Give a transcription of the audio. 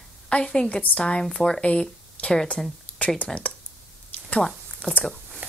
I think it's time for a keratin treatment. Come on, let's go.